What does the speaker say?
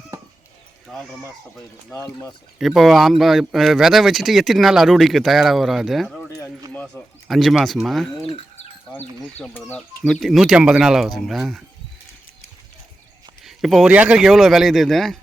4.5 மாதத்தை பயிர், 4 மாதம். இப்போ விதை வச்சுட்டு எத்தனை நாள் அறுவடைக்கு தயாராக வரும் அது? அறுவடை 5 மாதம். 5 மாதமா? 3 5 150 நாள். 150 நாள் ஆகுதுங்களா? இப்போ ஒரு ஏக்கருக்கு எவ்வளோ விளையுது இது?